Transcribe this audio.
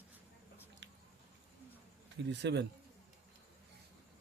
37।